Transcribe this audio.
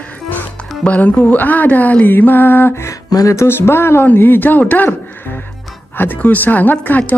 Balonku ada 5, meletus balon hijau dar. Hatiku sangat kacau.